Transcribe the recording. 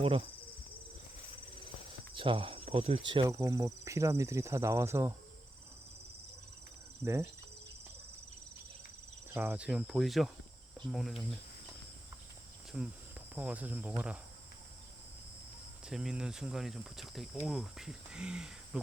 먹어라. 자, 버들치하고 뭐 피라미들이 다 나와서, 네. 자, 지금 보이죠? 밥 먹는 장면. 좀 팝파 와서 좀 먹어라. 재밌는 순간이 좀 포착되기. 오우, 피.